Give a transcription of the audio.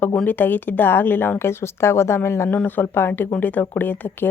ಗುಂಡಿ ತೆಗಿತಿದ್ದ, ಆಗಲಿಲ್ಲ, ಅವನ ಕೈ ಸುಸ್ತಾಗೋದ. ಆಮೇಲೆ ನನ್ನನ್ನು ಸ್ವಲ್ಪ ಆಂಟಿ ಗುಂಡಿ ತೊಳ್ಕೊಡಿ ಅಂತ.